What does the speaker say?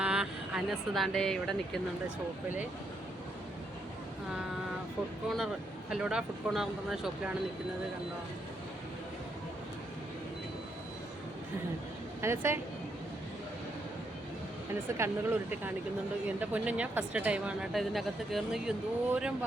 അനസ് ദാണ്ടേ ഇവിടെ നിൽക്കുന്നുണ്ട് ഷോപ്പിൽ. Food corner, falooda food corner എന്ന് പറഞ്ഞ ഷോപ്പിലാണ് നിൽക്കുന്നത്. കണ്ടോ അനസേ? അനസ് കണ്ണുകൾ ഉരുട്ടി കാണിക്കുന്നുണ്ട്. എന്റെ പൊന്നെ, ഞാൻ ഫസ്റ്റ് ടൈമാണ് കേട്ടോ ഇതിനകത്ത് കയറുന്നത്. എന്തോരം.